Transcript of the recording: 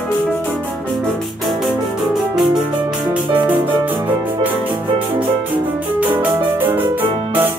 (no speech)